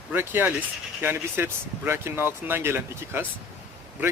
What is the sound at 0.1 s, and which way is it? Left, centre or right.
Speech, right.